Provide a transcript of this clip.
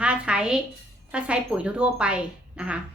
ถ้าใช้ปุ๋ยทั่วๆไปนะคะ